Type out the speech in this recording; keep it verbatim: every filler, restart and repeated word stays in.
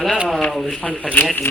Refund करने।